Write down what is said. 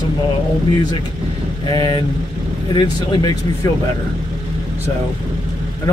Some old music, and it instantly makes me feel better. So I know.